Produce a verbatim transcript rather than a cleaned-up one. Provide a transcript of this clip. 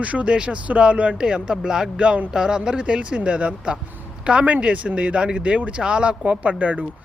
కూషు దేశస్తురాలు అంటే ఎంత బ్లాక్గా ఉంటారో అందరికీ తెలిసింది అదంతా. కామెంట్ చేసింది. దానికి దేవుడు చాలా కోప్పడ్డాడు.